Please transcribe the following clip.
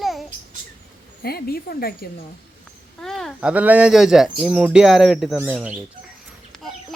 Beef ഉണ്ടാക്കിയെന്നോ? അതല്ല ഞാൻ ചോദിച്ചേ, ഈ മുടി ആരാ വെട്ടി തന്നേന്നാ ചോദിച്ചത്.